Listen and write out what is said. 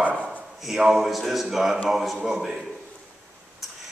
He always is God and always will be.